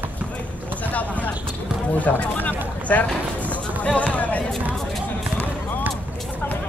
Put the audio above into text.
Musa. Sir?